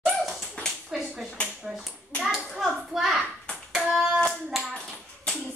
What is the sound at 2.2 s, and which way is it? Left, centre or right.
Hands, centre.